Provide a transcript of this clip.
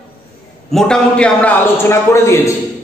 মোটামুটি আমরা আলোচনা করে দিয়েছি।